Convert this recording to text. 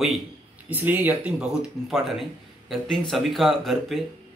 वही इसलिए अर्थिंग बहुत इंपॉर्टेंट है। अर्थिंग सभी का घर पे।